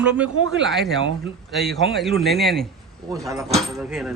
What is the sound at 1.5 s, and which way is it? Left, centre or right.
A woman's voice, centre.